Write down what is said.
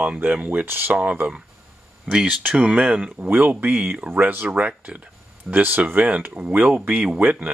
On them which saw them. These two men will be resurrected. This event will be witnessed.